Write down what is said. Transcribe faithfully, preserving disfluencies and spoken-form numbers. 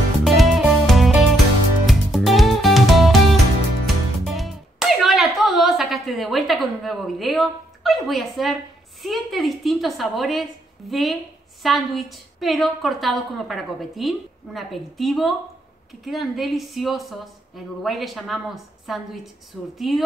Bueno, hola a todos, acá estoy de vuelta con un nuevo video. Hoy les voy a hacer siete distintos sabores de sándwich, pero cortados como para copetín, un aperitivo que quedan deliciosos. En Uruguay le llamamos sándwich surtido.